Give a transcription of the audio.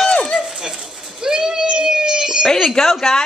Way to go, guys.